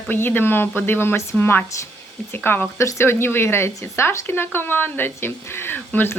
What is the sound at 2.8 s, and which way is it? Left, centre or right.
Speech, left.